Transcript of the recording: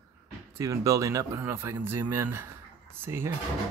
It's even building up. I don't know if I can zoom in. Let's see here.